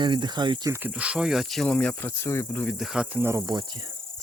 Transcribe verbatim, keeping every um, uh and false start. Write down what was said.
Я віддихаю тільки душою, а тілом я працюю, буду віддихати на роботі.